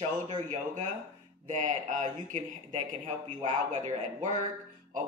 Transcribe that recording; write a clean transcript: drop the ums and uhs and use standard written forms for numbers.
Shoulder yoga that can help you out, whether at work or